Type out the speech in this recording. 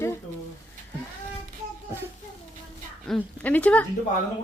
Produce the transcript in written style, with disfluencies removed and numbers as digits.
എണീച്ച് വാ.